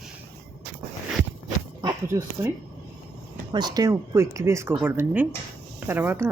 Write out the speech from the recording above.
ఉప్పు చూసుకుని first time ఉప్పు ఎక్కువ వేసుకోకూడదండి, తర్వాత.